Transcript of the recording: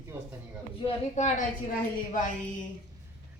किती वाजता निघालो? ज्वारी काढायची राहिली बाई.